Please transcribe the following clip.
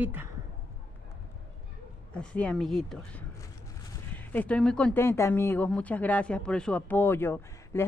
Así, amiguitos. Estoy muy contenta, amigos. Muchas gracias por su apoyo. Les